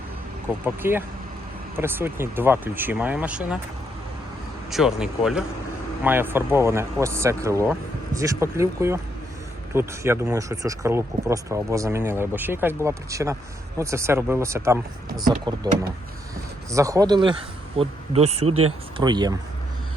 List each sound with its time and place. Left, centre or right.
0.6 s speech: centre
4.7 s speech: centre
16.7 s speech: centre
18.4 s speech: right
18.9 s speech: centre